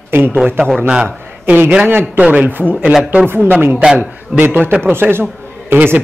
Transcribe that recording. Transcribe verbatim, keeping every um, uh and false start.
En toda esta jornada. El gran actor, el, el actor fundamental de todo este proceso es ese.